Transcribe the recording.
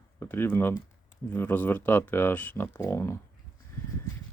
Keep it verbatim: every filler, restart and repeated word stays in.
Потрібно розвертати аж на повну.